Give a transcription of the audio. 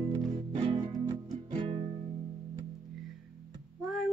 Why